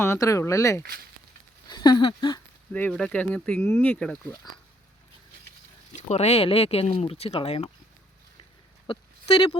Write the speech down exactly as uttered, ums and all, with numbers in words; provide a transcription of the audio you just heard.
മാത്രമേ ഉള്ളല്ലേ. ദേ ഇവിടെയൊക്കെ അങ്ങ് തിങ്ങി കിടക്കുക. കുറേ ഇലയൊക്കെ അങ്ങ് മുറിച്ച് കളയണം. ഒത്തിരി.